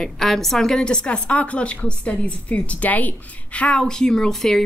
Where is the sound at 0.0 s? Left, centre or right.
Centre; by 3.8 s left.